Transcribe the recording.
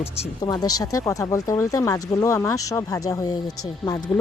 করছি। তোমাদের সাথে কথা বলতে বলতে মাছগুলো আমার সব ভাজা হয়ে গেছে। মাছগুলো।